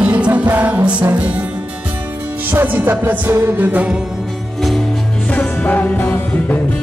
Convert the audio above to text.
Est un carrousel, choisis ta place dedans, choisis pas la plus belle.